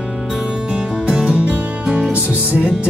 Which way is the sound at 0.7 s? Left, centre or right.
Centre.